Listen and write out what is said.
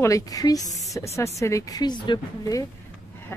Pour les cuisses, ça c'est les cuisses de poulet.